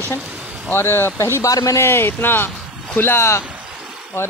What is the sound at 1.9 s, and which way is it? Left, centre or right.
Speech, left.